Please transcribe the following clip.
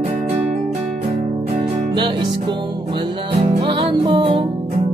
Nais kong malaman mo.